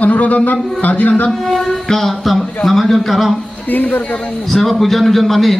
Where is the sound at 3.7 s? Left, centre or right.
Left.